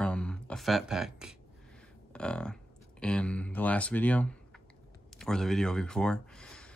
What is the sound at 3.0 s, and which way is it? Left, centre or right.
Speech, centre.